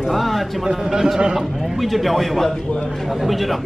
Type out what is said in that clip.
ཅི་མ་ན་རྨི་ལམ་ཅིག་དང་པོ་ཅི་འབྲེལ་བ་ཡོད་པ། དང་པོ་ཅི་ར།